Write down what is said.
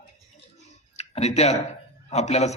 आणि त्यात आपल्याला.